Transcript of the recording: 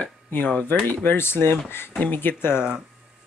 You know, very, very slim. Let me get the.